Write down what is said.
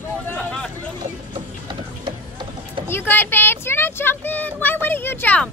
You good, babes? You're not jumping. Why wouldn't you jump?